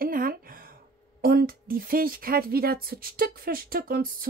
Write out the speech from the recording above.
Innern und die Fähigkeit wieder zu Stück für Stück uns zu